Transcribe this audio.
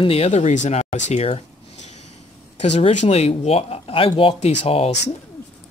The other reason I was here, because originally I walked these halls.